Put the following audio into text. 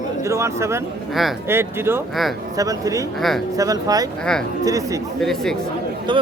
017 80 73 75 36। 36। তবে।